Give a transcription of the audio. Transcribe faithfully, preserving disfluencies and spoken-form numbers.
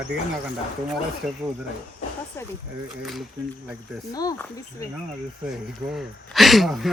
അധികം നോക്കണ്ട. Tomorrow step ഉദരായി. कसरी? Looking like this. No, this way. No, this way. Go.